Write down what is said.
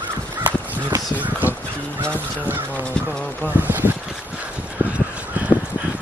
믹스커피 한 잔 먹어봐.